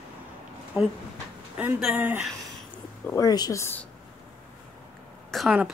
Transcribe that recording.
And where it's just kind of.